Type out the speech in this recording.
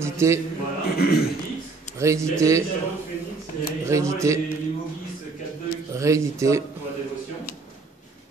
Réédité, réédité, réédité, réédité.